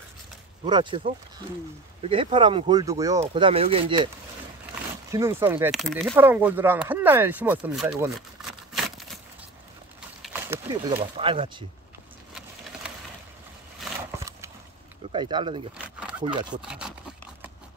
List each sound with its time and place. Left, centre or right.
0.7 s speech: centre
2.0 s speech: centre
5.1 s speech: centre
10.2 s speech: centre
13.8 s a sound: centre
15.1 s speech: centre
16.0 s a sound: centre